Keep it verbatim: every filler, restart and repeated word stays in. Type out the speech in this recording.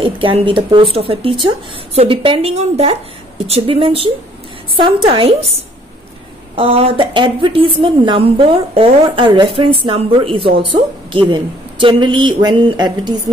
It can be the post of a teacher. So depending on that, it should be mentioned. Sometimes uh, the advertisement number or a reference number is also given. Generally, when advertisement